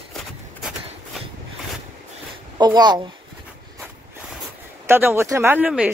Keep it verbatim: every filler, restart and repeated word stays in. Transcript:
Oh wow! Attendez, on voit très mal là, mais.